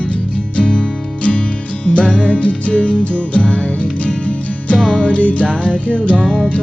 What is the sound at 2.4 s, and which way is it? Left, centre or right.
Music, left.